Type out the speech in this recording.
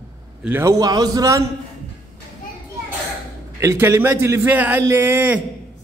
اللي هو عذرا الكلمات اللي فيها قال لي إيه؟